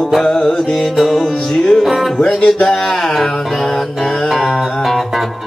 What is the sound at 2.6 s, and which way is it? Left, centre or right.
Music, centre.